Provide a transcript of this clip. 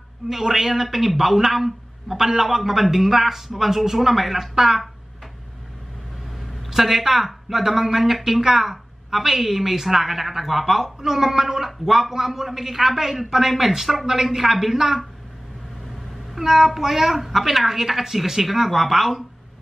Ni uray na pangibaonam. Mapan Laoag, mapan Dingras, mapan Solsona, mailatta. Sa deta, no adda mangmaniak kenka. Apay, maisalakan ta gwapo? No mammanuna, gwapo nga ammona makikabil, panay mild stroke na lang ti kabilna. Napo aya. Apay, nakakita ket siga-siga nga gwapo?